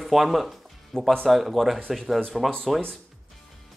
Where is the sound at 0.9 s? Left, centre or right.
Centre.